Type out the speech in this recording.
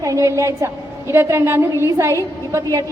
കഴിഞ്ഞ വെള്ളിയാഴ്ച 22-ാം തീയതി റിലീസായി. ഇപ്പൊ തിയേറ്ററിൽ.